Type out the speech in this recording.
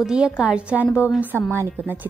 പുതിയ കാഴ്ചാനുഭവം സമ്മാനിക്കുന്ന.